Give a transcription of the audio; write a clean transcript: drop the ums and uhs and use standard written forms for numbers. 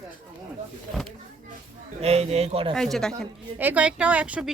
এই যে এই কটা। এই যে দেখেন, এই কয়েকটাও 120।